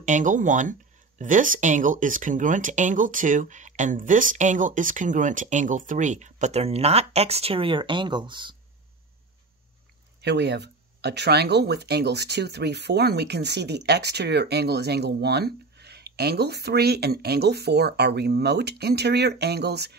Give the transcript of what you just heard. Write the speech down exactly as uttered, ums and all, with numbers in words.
angle one. This angle is congruent to angle two, and this angle is congruent to angle three, but they're not exterior angles. Here we have a triangle with angles two, three, four, and we can see the exterior angle is angle one. Angle three and angle four are remote interior angles,